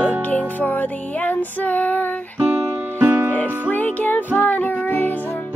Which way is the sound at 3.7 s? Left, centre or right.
Left.